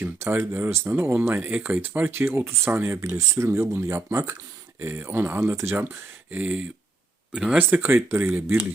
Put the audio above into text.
Tarihler arasında da online e-kayıt var ki 30 saniye bile sürmüyor bunu yapmak. Onu anlatacağım. Üniversite kayıtları ile birlikte.